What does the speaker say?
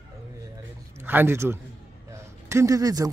Handitoni. Tenderedza.